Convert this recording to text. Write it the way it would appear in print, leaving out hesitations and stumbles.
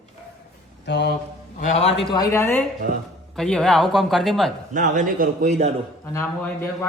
તો હવે સવારથી તું આવી રહ્યા છે. હા. કદી હવે આવું કામ કરી દે મત. ના, હવે નહીં કરું કોઈ દાડો. અને આમ હું અહીં બેંક.